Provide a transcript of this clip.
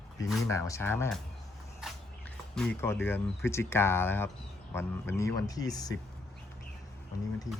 ปีนี้หนาวช้ามาก นี่ก็เดือนพฤศจิกาแล้วครับ วันนี้วันที่ 10วันนี้วันที่